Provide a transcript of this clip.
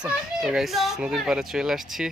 তো গাইস নদীর পাড়ে চলে আসছি।